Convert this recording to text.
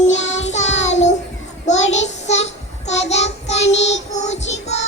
విన్యాసాలు ఒడిస్సా, కథకళి, కూచిపూడి.